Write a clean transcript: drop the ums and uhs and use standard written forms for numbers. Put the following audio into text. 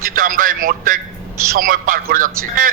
আমরা এই মুহূর্তে সময় পার করে যাচ্ছি।